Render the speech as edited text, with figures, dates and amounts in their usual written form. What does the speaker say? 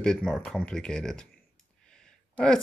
Bit more complicated. Let's